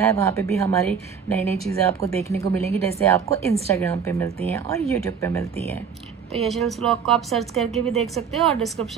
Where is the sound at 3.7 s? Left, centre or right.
Centre.